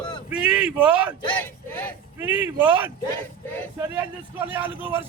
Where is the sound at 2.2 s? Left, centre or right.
Centre.